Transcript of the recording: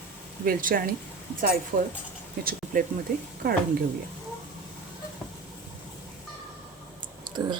वेलची आणि जायफळ याची प्लेटमध्ये काढून घेऊया. तर.